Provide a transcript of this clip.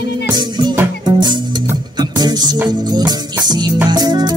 Ang puso ko't isipan.